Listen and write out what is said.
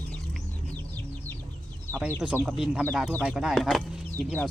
เอาไปผสมกับดินธรรมดาทั่วไปก็ได้นะครับ ดินที่เรา